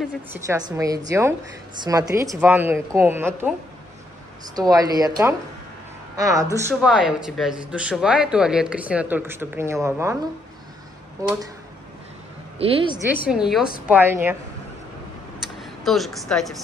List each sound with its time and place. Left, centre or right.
0.3 s a woman's voice: centre
4.6 s a woman's voice: centre
12.5 s speech: centre
13.3 s a woman's voice: centre
15.6 s a woman's voice: centre